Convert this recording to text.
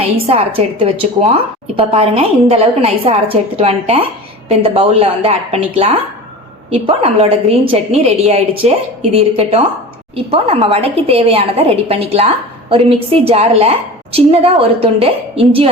நைஸாக அரைச்சி எடுத்து வச்சுக்குவோம். இப்போ பாருங்க, இந்த அளவுக்கு நைஸாக அரைச்சி எடுத்துட்டு வந்துட்டேன். இப்போ இந்த பவுலில் வந்து ஆட் பண்ணிக்கலாம். இப்போ நம்மளோட க்ரீன் சட்னி ரெடி ஆயிடுச்சு. இது இருக்கட்டும். இப்போ நம்ம வடைக்கு தேவையானதை ரெடி பண்ணிக்கலாம். ஒரு மிக்சி ஜாரில் சின்னதாக ஒரு துண்டு இஞ்சி.